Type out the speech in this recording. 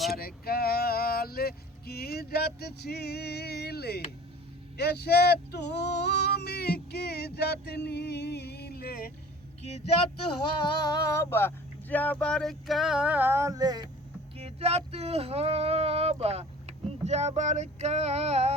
কালে কি জাত ছিলে, এসে তুমি কি জাত নিলে, কি জাত হবা যাবার কালে, কি জাত হবা যাবার কালে।